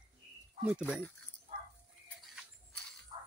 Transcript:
Muito bem.